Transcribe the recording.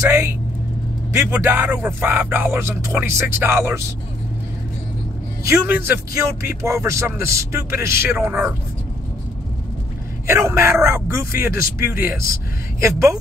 People died over $5 and $26. Humans have killed people over some of the stupidest shit on earth. It don't matter how goofy a dispute is. If both